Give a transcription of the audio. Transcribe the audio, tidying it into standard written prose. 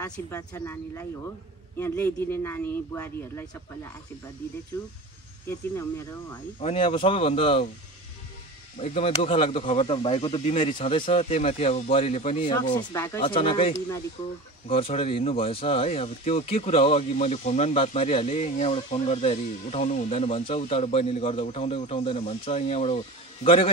आशीर्वाद छ नानीलाई हो। यहाँ ल्याइदिने नानी बुहारीहरूलाई सबैलाई आशीर्वाद दिँदैछु, त्यति नै हो मेरो है। अनि अब सबैभन्दा एकदमै दुःख लाग्दो खबर त भाइको त बिमारी छँदैछ, त्यही माथि अब बुहारीले पनि अब अचानकै घर छोडेर हिँड्नु भएछ है। अब त्यो के कुरा हो, अघि मैले फोनमा पनि बात मारिहालेँ, यहाँबाट फोन गर्दाखेरि उठाउनु हुँदैन भन्छ, उताबाट बहिनीले गर्दा उठाउँदै उठाउँदैन भन्छ, यहाँबाट गरेको।